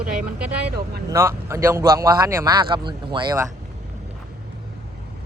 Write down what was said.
ใดมันก็ได้ดอกมัน เนาะเดี๋ยวดวงว่าฮันเนี่ยมากับหวยวะ